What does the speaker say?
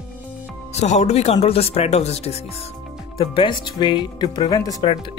So how do we control the spread of this disease? The best way to prevent the spread